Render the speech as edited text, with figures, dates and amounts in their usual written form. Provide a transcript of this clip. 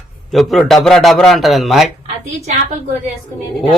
ఎప్పుడు డబరా డబరా అంటావు మాయ్. అది చేపల కూర చేసుకునేది.